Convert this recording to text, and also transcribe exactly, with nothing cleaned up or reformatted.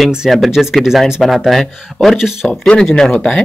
या ब्रिजेस के डिज़ाइंस बनाता है। और जो सॉफ्टवेयर इंजीनियर होता है।